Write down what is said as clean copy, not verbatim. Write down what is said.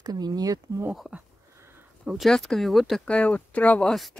Нет моха. А участками вот такая вот трава.